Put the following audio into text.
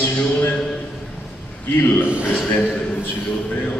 Il Presidente del Consiglio europeo.